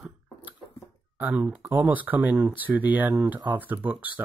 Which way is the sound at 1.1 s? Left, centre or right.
Right.